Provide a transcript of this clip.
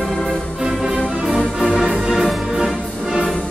(no speech)